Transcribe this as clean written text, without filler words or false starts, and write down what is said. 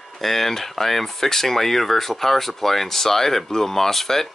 And I am fixing my universal power supply inside. I blew a MOSFET.